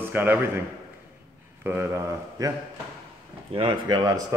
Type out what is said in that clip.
It's got everything. But yeah, you know, if you got a lot of stuff.